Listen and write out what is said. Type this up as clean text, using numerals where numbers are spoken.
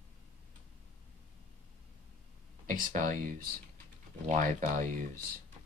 X values, Y values.